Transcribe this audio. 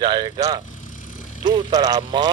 जाएगा। दूसरा।